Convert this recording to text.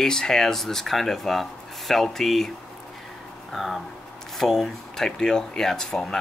Case has this kind of felty foam type deal. Yeah, it's foam, not